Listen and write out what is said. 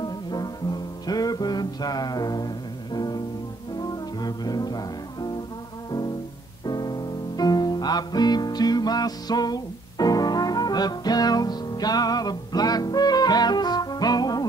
Turpentine, turpentine. I believe to my soul that gal's got a black cat's bone.